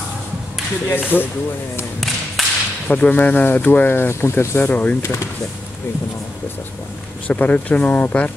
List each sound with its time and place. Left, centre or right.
0.8 s speech: left
2.4 s whip: centre
2.9 s speech: left
7.2 s speech: left